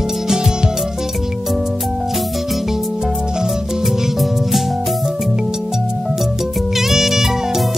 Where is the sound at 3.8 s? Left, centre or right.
Centre.